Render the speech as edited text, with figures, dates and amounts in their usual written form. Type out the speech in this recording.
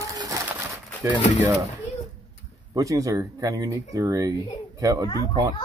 Okay, and the bushings are kind of unique. They're a DuPont.